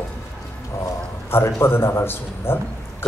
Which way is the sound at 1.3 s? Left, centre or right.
Left.